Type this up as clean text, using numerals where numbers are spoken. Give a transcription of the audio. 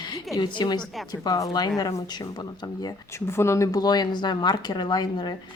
І оціми, типа, лайнерами, чим воно там є. Щоб воно не було, я не знаю, маркери, лайнери.